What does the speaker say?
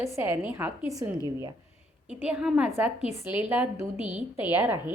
सहाय्याने हा किसून घेऊया. इथे हा माझा किसलेला दुधी तयार आहे.